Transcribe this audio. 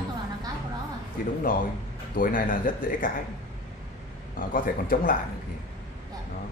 Câu nào nó cái câu đó à. Thì đúng rồi, tuổi này là rất dễ cãi, có thể còn chống lại nữa thì. Dạ. Đó.